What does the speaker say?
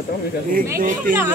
1 2 3।